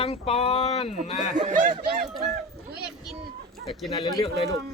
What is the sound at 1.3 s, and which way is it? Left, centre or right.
Speech, right.